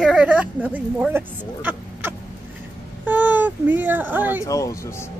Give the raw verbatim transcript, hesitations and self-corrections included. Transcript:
Merida, Millie Mortis. Morta. Oh, Mia, all right. Donatello's just.